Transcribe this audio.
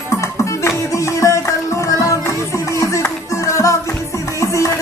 வீதியில கல்லுரலாம் வீசி வீசி குத்துறலாம் வீசி வீசி.